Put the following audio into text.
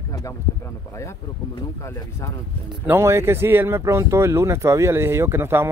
Salgamos temprano para allá, pero como nunca le avisaron. No, es que sí, él me preguntó el lunes todavía, le dije yo que no estábamos.